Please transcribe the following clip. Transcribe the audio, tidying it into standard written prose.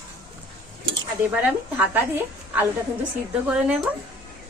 আর এবার আমি ঢাকা দিয়ে আলুটা কিন্তু সিদ্ধ করে নেব।